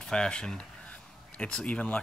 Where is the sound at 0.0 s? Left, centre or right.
Centre.